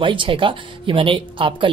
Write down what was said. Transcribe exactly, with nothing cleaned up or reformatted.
By छः का ये मैंने आपका।